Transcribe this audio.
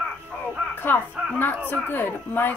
Cough, not so good. My